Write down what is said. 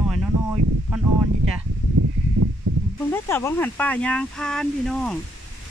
น้อยๆ อ่อนๆ อยู่จ้ะ เบิ่งได้อจ้ะ ว่างหันป้าย่างผ่านพี่น้อง